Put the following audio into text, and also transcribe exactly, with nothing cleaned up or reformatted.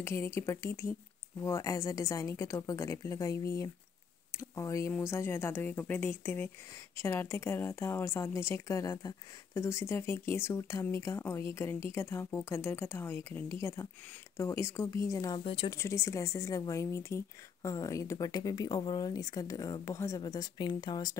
घेरे की पट्टी थी वो as a designing के तौर पर गले पे लगाई हुई है। और ये मूसा जो है दादू के कपड़े देखते हुए शरारतें कर रहा था और साथ में चेक कर रहा था। तो दूसरी तरफ एक ये सूट था अम्मी का और ये करंडी का था, वो खद्दर का था और ये करंडी का था। तो इसको भी जनाब छोटी छोटी सी लेसेस लगवाई हुई थी। ये दुपट्टे पे भी ओवरऑल इसका बहुत ज़बरदस्त प्रिंट था और।